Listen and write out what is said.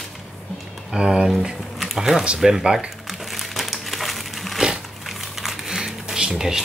And I think that's a bin bag. Just in case you